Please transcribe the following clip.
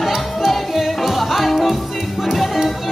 Let's play a game of hide and go seek. Put your hands.